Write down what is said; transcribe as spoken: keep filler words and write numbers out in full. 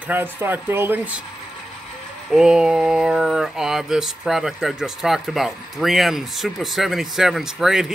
Cardstock buildings, or uh, this product I just talked about, three M Super seventy-seven spray adhesive.